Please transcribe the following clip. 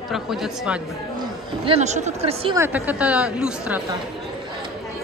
Проходят свадьбы. Лена, что тут красивое, так это люстра-то.